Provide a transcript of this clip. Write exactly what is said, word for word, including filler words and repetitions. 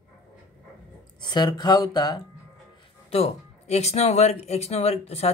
સરખાવતા તો એક્સનો વર્ગ એક્સનો વર્ગ.